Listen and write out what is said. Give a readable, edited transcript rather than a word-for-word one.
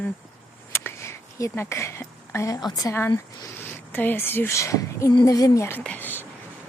Jednak ocean to jest już inny wymiar też.